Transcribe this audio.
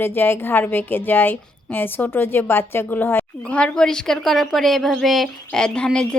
যায়, ঘাড় বেঁকে যায়, ছোট যে বাচ্চাগুলো হয়। ঘর পরিষ্কার করার পরে এভাবে ধানের যে।